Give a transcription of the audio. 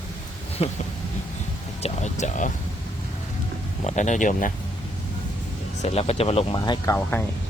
จ๋อจ๋อ หมดแล้วนะโยมนะ เสร็จแล้วก็จะมาลงมาให้เกาให้